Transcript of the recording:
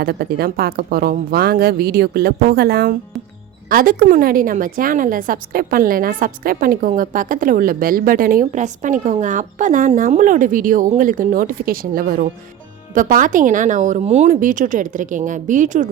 அதை பற்றி தான் பார்க்க போகிறோம். வாங்க வீடியோக்குள்ளே போகலாம். அதுக்கு முன்னாடி நம்ம சேனலை சப்ஸ்கிரைப் பண்ணலைன்னா சப்ஸ்கிரைப் பண்ணிக்கோங்க. பக்கத்தில் உள்ள பெல் பட்டனையும் ப்ரெஸ் பண்ணிக்கோங்க. அப்போ தான் நம்மளோட வீடியோ உங்களுக்கு நோட்டிஃபிகேஷனில் வரும். இப்போ பார்த்தீங்கன்னா நான் ஒரு 3 பீட்ரூட் எடுத்திருக்கேங்க. பீட்ரூட்.